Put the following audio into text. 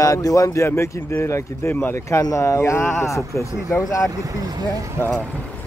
The one they are making there, like the Marikana, all those places. See, those RDPs, né?